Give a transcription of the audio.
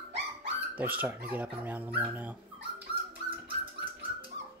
They're starting to get up and around a little more now.